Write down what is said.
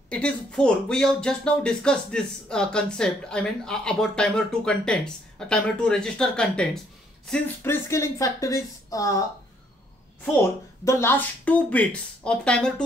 It is 4. We have just now discussed this concept, I mean about timer 2 contents, timer 2 register contents. Since prescaling factor is 4, the last 2 bits of timer 2